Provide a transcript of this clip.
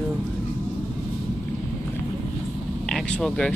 Actual grocery.